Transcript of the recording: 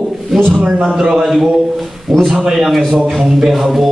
우상을 만들어가지고 우상을 향해서 경배하고.